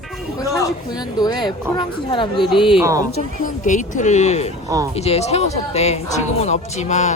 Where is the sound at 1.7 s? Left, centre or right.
Centre.